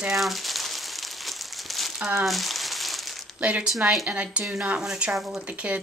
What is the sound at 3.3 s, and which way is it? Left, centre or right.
Speech, right.